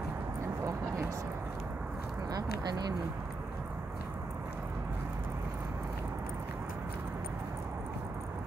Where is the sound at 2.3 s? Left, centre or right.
Right.